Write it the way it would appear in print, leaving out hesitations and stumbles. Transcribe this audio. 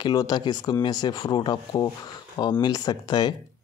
Kilo तक इसको में से फ्रूट आपको मिल सकता है।